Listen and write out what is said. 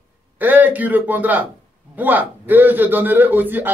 Et qui répondra, bois, et je donnerai aussi à